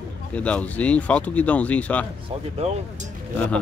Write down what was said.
Pedalzinho, falta o guidãozinho só. Só o guidão.